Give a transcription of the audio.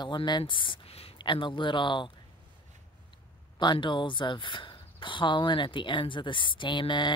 Filaments and the little bundles of pollen at the ends of the stamen.